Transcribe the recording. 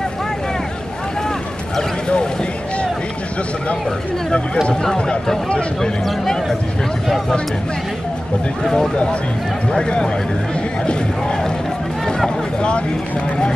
As we know, age is just a number, and you guys have proven that by participating at these 55 plus games. But did you know that the Dragon Riders actually have a paddler that's 89